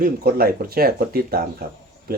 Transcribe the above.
ลืมกดไลค์กดแชร์กดติดตามครับเพื่อ